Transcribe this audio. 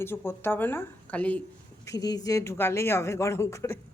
কিছু করতে হবে না, খালি ফ্রিজে ঢুকালেই হবে গরম করে।